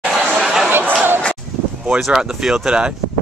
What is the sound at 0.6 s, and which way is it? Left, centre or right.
Chatter, right.